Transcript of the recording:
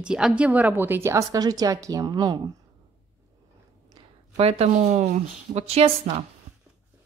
А где вы работаете? А скажите, а кем? Ну, поэтому вот честно.